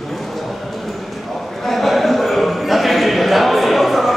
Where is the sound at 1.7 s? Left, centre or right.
Centre.